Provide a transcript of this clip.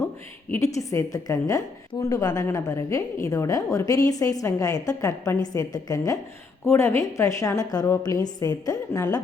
இடித்து சேர்த்துக்கங்க. பூண்டு வதங்கின பிறகு இதோட ஒரு பெரிய சைஸ் வெங்காயத்தை கட் பண்ணி சேர்த்துக்கங்க. கூடவே ஃப்ரெஷ்ஷான கருவேப்பிலையும் சேர்த்து நல்லா